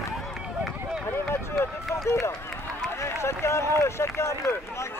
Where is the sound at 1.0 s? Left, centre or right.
Left.